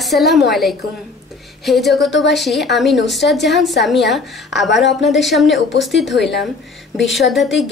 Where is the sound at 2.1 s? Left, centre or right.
Left.